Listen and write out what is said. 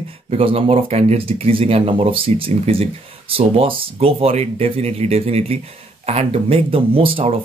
because number of candidates decreasing and number of seats increasing. So boss, go for it, definitely, definitely, and make the most out of.